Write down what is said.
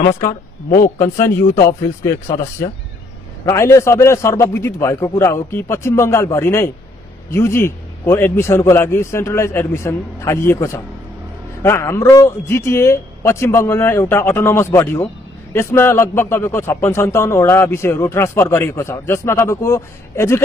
नमस्कार, म concern youth of हिल्सको एक सदस्य र अहिले सबैलाई सर्वविदित भएको कुरा हो कि पश्चिम बङ्गालभरि नै युजीको एडमिसनको लागि सेन्ट्रलाइज एडमिसन थालिएको छ र हाम्रो जिटिए पश्चिम बङ्गालमा एउटा अटोनोमस बडी हो। यसमा लगभग तपाईँको 56-57वटा विषयहरू ट्रान्सफर गरिएको छ, जसमा तपाईँको।